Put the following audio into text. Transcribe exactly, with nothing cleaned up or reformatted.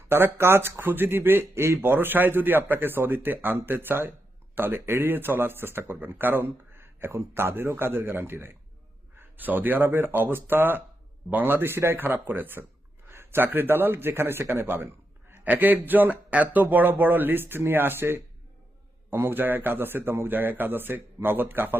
তারা কাজ খুঁজে দিবে এই ভরসায় যদি আপনাকে সৌদিতে আনতে চায়, তাহলে এড়িয়ে চলার চেষ্টা করবেন, কারণ এখন তাদেরও কাজের গ্যারান্টি নেই। সৌদি আরবের অবস্থা বাংলাদেশিরাই খারাপ করেছে। চাকরির দালাল যেখানে সেখানে পাবেন। এক একজন এত বড় বড় লিস্ট নিয়ে আসে, অমুক জায়গায় কাজ আছে, তমুক জায়গায় কাজ আছে, নগদ কাফালা।